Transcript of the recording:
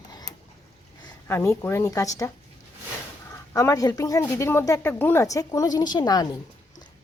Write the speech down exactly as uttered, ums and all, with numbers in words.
আমি করে নিই কাজটা। আমার হেল্পিং হ্যান্ড দিদির মধ্যে একটা গুণ আছে, কোনো জিনিসে না নেই।